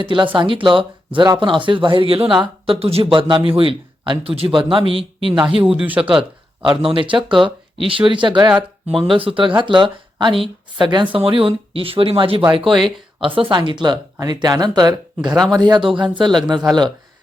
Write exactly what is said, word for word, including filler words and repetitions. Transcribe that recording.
तिला सांगितलं, जर आपण असेच बाहेर गेलो ना तर तुझी बदनामी होईल आणि तुझी बदनामी मी नाही होऊ देऊ शकत. अर्णवने चक्क ईश्वरीच्या गळ्यात मंगळसूत्र घातलं आणि सगळ्यांसमोर येऊन ईश्वरी माझी बायको आहे असं सांगितलं आणि त्यानंतर घरामध्ये या दोघांचं लग्न झालं.